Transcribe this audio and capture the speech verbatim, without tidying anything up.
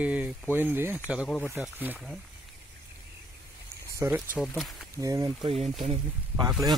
పోయింది, చెద కూడా పట్టేస్తుంది ఇక్కడ. సరే చూద్దాం ఏమెంతో ఏంటనేది. పాకలే.